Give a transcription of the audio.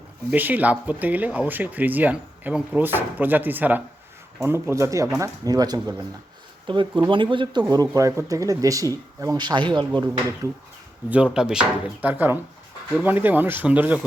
বেশি লাভ করতে গেলে অবশ্যই ফ্রিজিয়ান এবং ক্রস প্রজাতি ছাড়া অন্য প্রজাতি আপনারা নির্বাচন করবেন না। তবে কুরবানি উপযুক্ত গরু ক্রয় করতে গেলে দেশি এবং শাহিওয়াল গরুর উপর একটু জোরটা বেশি দেবেন। তার কারণ কুরবানিতে মানুষ সৌন্দর্য।